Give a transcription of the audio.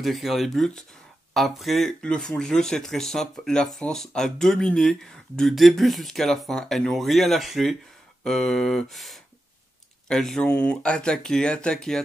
D'écrire les buts. Après, le fond de jeu, c'est très simple. La France a dominé du début jusqu'à la fin. Elles n'ont rien lâché. Elles ont attaqué, attaqué,